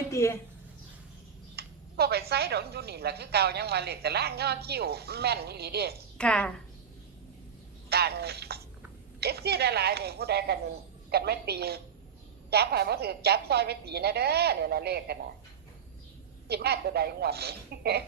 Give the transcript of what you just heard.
ตี บ่ไปไสดอกอยู่นี่ล่ะคือเก่ายังว่าเลขตารางย่อคิวแม่นอีหลีเด้ ค่ะ การ FC หลายๆนี่ผู้ใดกันนี่กันไม่ตี จับให้บ่ถือจับซอยไม่ตีนะเด้อเนี่ยนะเลขกันนะสิมาตัวใดงวดนี้